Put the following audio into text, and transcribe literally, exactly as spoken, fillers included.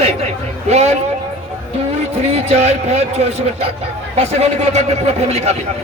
One দুই three চার five ছয় সেভেন টাকা। বাসে অনেকগুলো কাটবে, পুরো ফ্যামিলি খাবে।